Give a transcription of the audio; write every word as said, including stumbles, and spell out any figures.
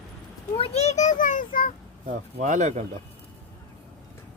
പൂജിയുടെ സൈസോ? ആ, വാലൊക്കെ ഉണ്ടോ?